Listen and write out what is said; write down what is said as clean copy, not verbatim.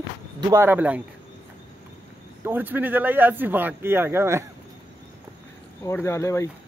दोबारा blank, torch भी नहीं जलाई, ऐसी भाग के आ गया मैं। और जाले भाई।